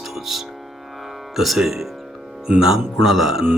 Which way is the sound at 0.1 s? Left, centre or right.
Centre.